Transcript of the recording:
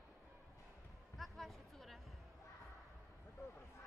Kak vaše cure? Pa dobro.